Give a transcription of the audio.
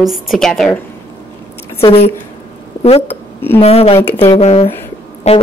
Together. So they look more like they were.